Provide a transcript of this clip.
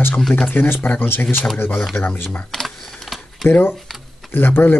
Complicaciones para conseguir saber el valor de la misma. Pero la